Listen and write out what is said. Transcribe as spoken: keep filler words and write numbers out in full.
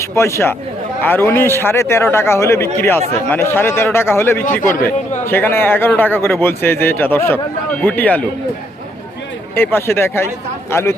পয়সা, আর উনি সাড়ে তেরো টাকা হলে বিক্রি আছে, মানে সাড়ে তেরো টাকা হলে বিক্রি করবে, সেখানে এগারো টাকা করে বলছে। এই যে এটা দর্শক গুটি আলু। এই পাশে দেখাই আলু।